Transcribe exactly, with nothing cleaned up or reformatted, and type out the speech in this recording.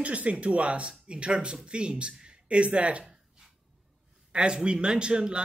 Interesting to us in terms of themes is that, as we mentioned last